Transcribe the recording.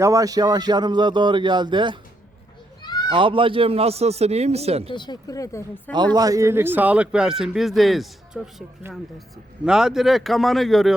Yavaş yavaş yanımıza doğru geldi. Ablacığım nasılsın, iyi misin? Teşekkür ederim. Sen nasılsın, Allah iyilik, iyi misin? sağlık versin. Bizdeyiz. Çok şükür hamdolsun. Nadire Kaman'ı görüyoruz.